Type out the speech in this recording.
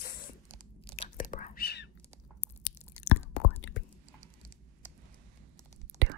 Lovely brush. I'm going to be doing.